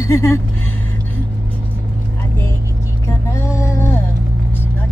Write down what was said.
À chị cái nữa.